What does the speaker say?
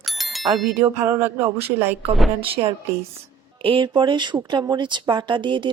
আর video ভালো লাগলে অবশ্যই like, comment and share please. এরপরে শুকনা মরিচ বাটা দিয়ে দিলাম।